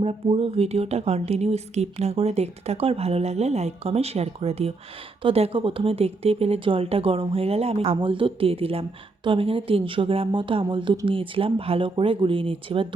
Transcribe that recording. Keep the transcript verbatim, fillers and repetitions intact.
তোমরা পুরো ভিডিওটা কন্টিনিউ স্কিপ না করে দেখতে থাকো, আর ভালো লাগলে like comment share করে দিও। তো দেখো, প্রথমে দেখতেই পেলে জলটা গরম হয়ে গেলে আমি আমুল দুধ দিয়ে দিলাম। তো আমি এখানে তিনশো গ্রাম মতো আমুল দুধ নিয়েছিলাম, ভালো করে গুলিয়ে নিচ্ছি। এবার।